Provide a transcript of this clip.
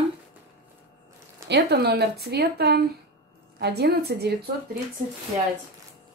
Это номер цвета 11935.